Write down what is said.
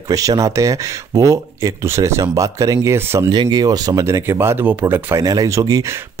Question आते हैं, वो एक दूसरे से हम बात करेंगे, समझेंगे और समझने के बाद वो प्रोडक्ट फाइनलाइज होगी।